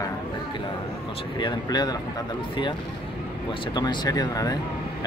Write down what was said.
Que la Consejería de Empleo de la Junta de Andalucía pues se tome en serio de una vez.